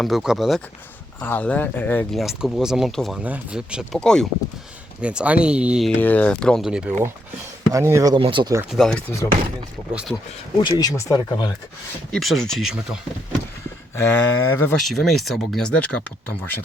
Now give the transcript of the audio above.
Był kabelek, ale gniazdko było zamontowane w przedpokoju. Więc ani prądu nie było, ani nie wiadomo co to, jak to dalej z tym zrobić, więc po prostu ucięliśmy stary kabelek i przerzuciliśmy to we właściwe miejsce obok gniazdeczka, pod tam właśnie.